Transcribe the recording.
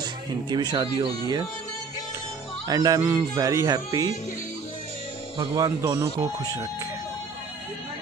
इनकी भी शादी हो गई है and I am very happy. भगवान दोनों को खुश रखे।